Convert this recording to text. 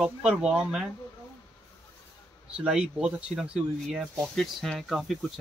Proper warm है, सिलाई बहुत अच्छी ढंग से हुई हुई है, पॉकेट्स हैं, काफ़ी कुछ।